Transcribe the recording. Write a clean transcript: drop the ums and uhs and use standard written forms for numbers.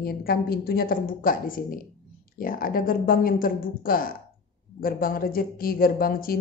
Inginkan pintunya terbuka di sini. Ya, ada gerbang yang terbuka, gerbang rejeki, gerbang cinta.